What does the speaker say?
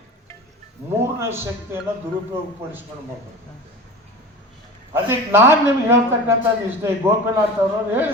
ಮೂರನೇ ಶಕ್ತಿಯನ್ನು ದುರುಪಯೋಗ ಪಡಿಸ್ಕೊಂಡು ಬರ್ತಾರೆ. ಅದಕ್ಕೆ ನಾನು ನಿಮ್ಗೆ ಹೇಳ್ತಕ್ಕಂಥದ್ದು ಇಷ್ಟೇ. ಗೋಪಿನಾಥ್ ಅವರು ಹೇಳಿ.